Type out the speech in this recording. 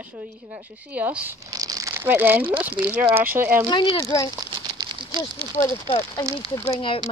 So you can actually see us. Right then, that's easier actually. I need a drink just before the start. I need to bring out my.